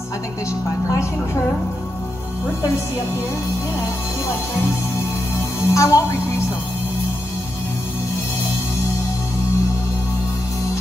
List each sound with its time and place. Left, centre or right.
0.8 s speech: left
5.6 s speech: left